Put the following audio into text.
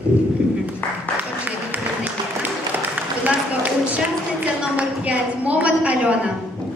Отже, відповідь невірна. Будь ласка, учасниця номер 5 Момот Альона.